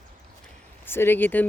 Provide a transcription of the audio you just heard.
쓰레기.